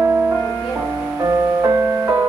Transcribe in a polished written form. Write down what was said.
Volvieron.